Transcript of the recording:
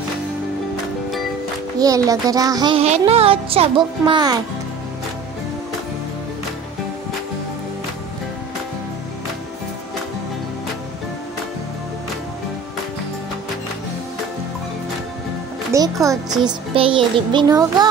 ये लग रहा है ना अच्छा बुकमार्क। देखो जिस पे ये रिबन होगा।